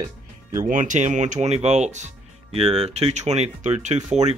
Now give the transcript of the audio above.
Your 110, 120 volts, your 220 through 240